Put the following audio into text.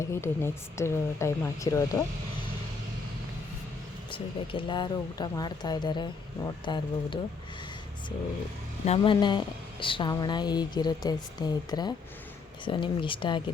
ಇದು next time ಹಾಕಿರೋದು. So ಇವಾಗ ಎಲ್ಲರೂ ಊಟ ಮಾಡ್ತಾ ಇದ್ದಾರೆ, ನೋಡ್ತಾ ಇರ್ಬೋದು. ಸೊ ನಮ್ಮನೆ ಶ್ರಾವಣ ಹೀಗಿರುತ್ತೆ ಸ್ನೇಹಿತರೆ. ಸೊ ನಿಮ್ಗೆ ಇಷ್ಟ ಆಗಿದೆ.